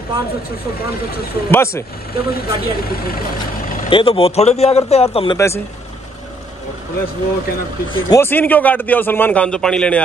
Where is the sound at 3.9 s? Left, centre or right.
Centre.